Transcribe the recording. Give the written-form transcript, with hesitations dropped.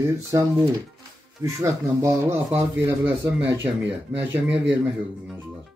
Sən bu rüşvətlə bağlı aparıb verə bilərsən məhkəməyə. Məhkəməyə vermək hüququnuz var.